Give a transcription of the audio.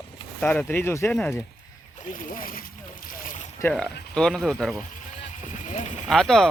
તારે ત્રીજું છે ને હજી? તો નથી ઉતરવો. હા તો.